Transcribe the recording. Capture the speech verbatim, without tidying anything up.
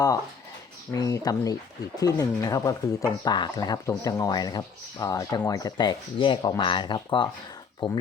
มีตำหนิอีกที่หนึ่งนะครับ ก็คือตรงปากนะครับ ตรงจะงอยนะครับเอ่อจะงอยจะแตกแยกออกมานะครับ ก็ผม